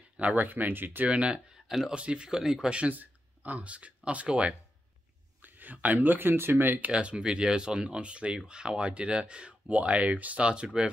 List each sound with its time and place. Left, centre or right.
0.2 s speech: right
1.0 s speech: right
2.8 s speech: right
5.4 s speech: right
6.9 s speech: right
10.4 s speech: centre